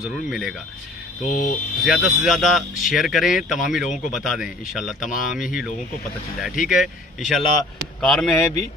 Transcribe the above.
ज़रूर मिलेगा। तो ज़्यादा से ज़्यादा शेयर करें, तमामी लोगों को बता दें, इंशाल्लाह तमाम ही लोगों को पता चल जाए। ठीक है, इंशाल्लाह कार में है अभी।